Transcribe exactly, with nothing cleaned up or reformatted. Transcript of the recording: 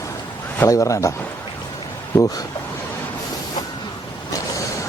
ഇളകി വരണേട്ടാ. ഊഹ്.